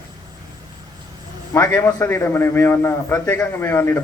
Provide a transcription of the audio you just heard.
మాకేమొస్తుంది ఇక్కడ? మేమన్నా ప్రత్యేకంగా మేమన్నా ఇక్కడ.